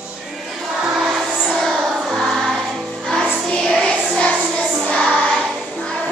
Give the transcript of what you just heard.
Fly so high, our spirits touch the sky.